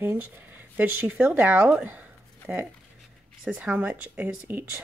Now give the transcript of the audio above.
That she filled out that says how much is each.